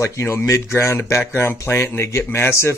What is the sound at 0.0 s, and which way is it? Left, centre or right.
Speech, left.